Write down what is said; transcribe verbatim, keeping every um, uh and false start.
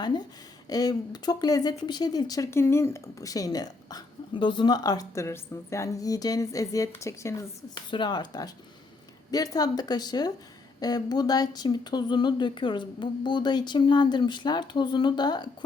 Yani e, çok lezzetli bir şey değil. Çirkinliğin şeyini, dozunu arttırırsınız. Yani yiyeceğiniz, eziyet çekeceğiniz süre artar. Bir tatlı kaşığı e, buğday çimi tozunu döküyoruz. Bu buğdayı çimlendirmişler. Tozunu da.